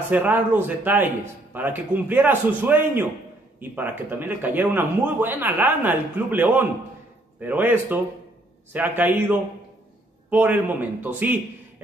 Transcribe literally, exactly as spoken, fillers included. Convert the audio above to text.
Cerrar los detalles, para que cumpliera su sueño y para que también le cayera una muy buena lana al Club León. Pero esto se ha caído por el momento. Sí.